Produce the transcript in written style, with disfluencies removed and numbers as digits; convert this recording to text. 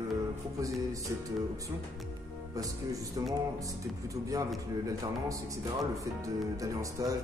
Proposer cette option parce que justement c'était plutôt bien avec l'alternance, etc. Le fait d'aller en stage.